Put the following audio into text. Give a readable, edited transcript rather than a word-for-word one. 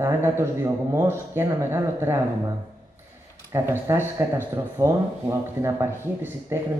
Θάνατος, διωγμός και ένα μεγάλο τραύμα. Καταστάσεις καταστροφών που από την απαρχή της η τέχνη.